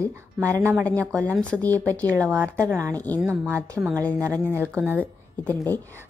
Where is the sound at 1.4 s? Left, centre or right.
Left.